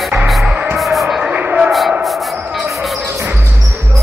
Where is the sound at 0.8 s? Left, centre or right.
Centre.